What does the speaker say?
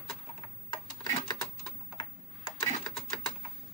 (no speech)